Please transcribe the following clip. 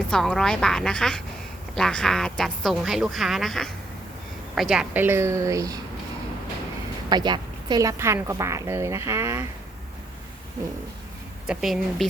200 บาทนะคะ ราคาจัดส่งให้ลูกค้านะคะ ประหยัดไปเลย ประหยัดเส้นละพันกว่าบาทเลยนะคะ นี่จะเป็นบี